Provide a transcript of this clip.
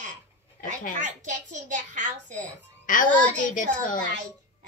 Okay. I can't get in the houses. I will do the tour. Guide.